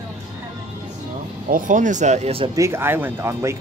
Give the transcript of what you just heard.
Olkhon is a big island on Lake